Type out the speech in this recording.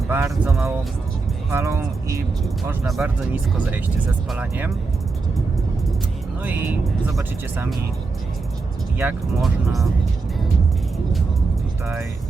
Bardzo mało palą i można bardzo nisko zejść ze spalaniem. No i zobaczycie sami, jak można tutaj.